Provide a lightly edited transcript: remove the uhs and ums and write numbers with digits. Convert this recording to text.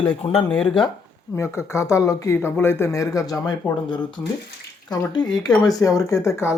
లేకుండా నేరుగా మీ యొక్క ఖాతాల్లోకి డబ్బులు అయితే నేరుగా జమ అయిపోవడం జరుగుతుంది. కాబట్టి ఈకేవైసీ ఎవరికైతే కాలేదు.